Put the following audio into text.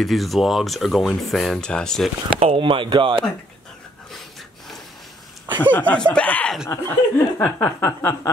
These vlogs are going fantastic. Oh my god. It's bad!